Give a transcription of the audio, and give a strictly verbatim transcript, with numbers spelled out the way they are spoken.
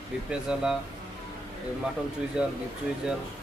বিপ্রেজালা, mutton chui jhal, beef chui jhal.